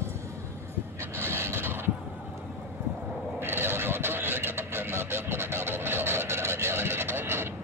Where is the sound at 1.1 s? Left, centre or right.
Right.